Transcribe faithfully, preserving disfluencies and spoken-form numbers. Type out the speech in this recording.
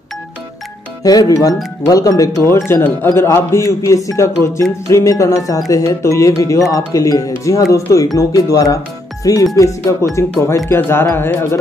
Hey everyone, welcome back to our channel. अगर आप भी यूपीएससी का कोचिंग फ्री में करना चाहते हैं तो ये वीडियो आपके लिए है। जी हाँ दोस्तों, इग्नू के द्वारा फ्री यूपीएससी का कोचिंग प्रोवाइड किया जा रहा है। अगर।